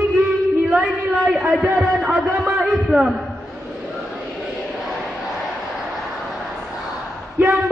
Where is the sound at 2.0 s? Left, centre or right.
Centre.